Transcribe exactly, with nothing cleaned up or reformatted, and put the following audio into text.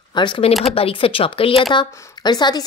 और उसको मैंने बहुत बारीक से चॉप कर लिया था। और साथ ही।